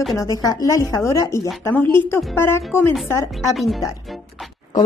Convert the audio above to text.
Que nos deja la lijadora y ya estamos listos para comenzar a pintar.